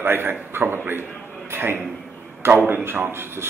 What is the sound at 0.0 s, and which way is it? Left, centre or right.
Speech, right.